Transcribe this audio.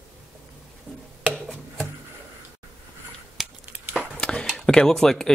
Okay, looks like